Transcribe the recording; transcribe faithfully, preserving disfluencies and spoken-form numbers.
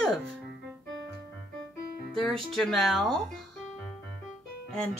There's Jamel and